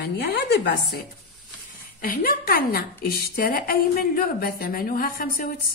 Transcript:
هذا بسيط. هنا قالنا اشترى أيمن لعبة ثمنها 95.